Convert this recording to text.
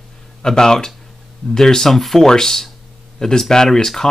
about there's some force that this battery is